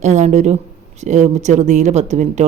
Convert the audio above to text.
ഏതാണ്ടൊരു ചെറുതീയിൽ 10 മിനിറ്റോളം.